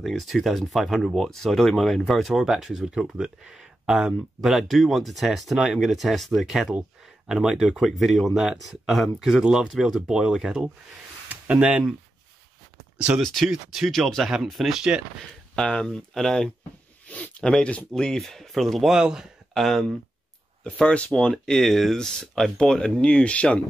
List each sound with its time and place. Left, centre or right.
0.0 s speech: centre
9.4 s speech: centre
11.2 s a sound: right
12.9 s speech: centre
13.2 s speech: centre
15.5 s speech: centre
17.1 s zipper: left
17.4 s speech: centre
18.9 s speech: centre
19.5 s speech: centre
20.6 s speech: centre